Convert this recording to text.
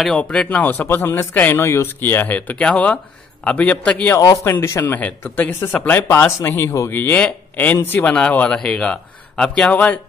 Operate ना हो, suppose हमने इसका एनओ यूज किया है तो क्या होगा, अभी जब तक ये ऑफ कंडीशन में है तब तक इससे सप्लाई पास नहीं होगी, ये एनसी बना हुआ रहेगा। अब क्या होगा,